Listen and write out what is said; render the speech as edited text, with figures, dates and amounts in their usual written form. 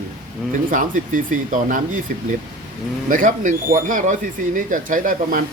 ถึง 30 ซีซีต่อน้ำ20 ลิตรนะครับ1ขวด 500 ซีซีนี้จะใช้ได้ประมาณ